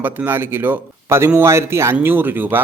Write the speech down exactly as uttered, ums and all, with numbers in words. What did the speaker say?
അമ്പത്തിനാല് കിലോ പതിമൂവായിരത്തി അഞ്ഞൂറ് രൂപ.